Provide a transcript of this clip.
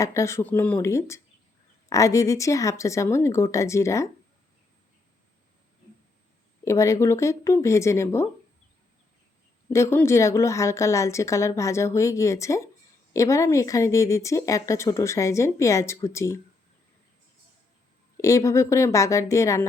একটা শুকনো মরিচ আর দিয়ে দিচ্ছি হাফ চা চামচ গোটা জিরা। এবার এগুলোকে একটু ভেজে নেব। দেখুন জিরাগুলো হালকা লালচে কালার ভাজা হয়ে গিয়েছে। এবার আমি এখানে দিয়ে দিচ্ছি একটা ছোট সাইজের পেঁয়াজ কুচি। এইভাবে করে বাগার দিয়ে রান্না।